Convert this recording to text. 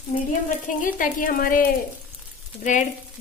medium रखेंगे ताकि हमारे ब्रेड